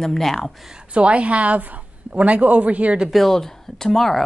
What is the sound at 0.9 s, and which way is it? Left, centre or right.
A woman's voice, right.